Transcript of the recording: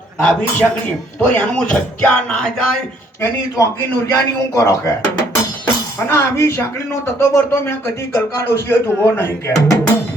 આવી શકણી તો એનું સત્યા ના જાય, એની ચોકી નુરિયાની હું કરો કે. અને આવી શાકણીનો તતો બરતો મેં કદી ગલકા ડોશીએ જોવો નહીં કે.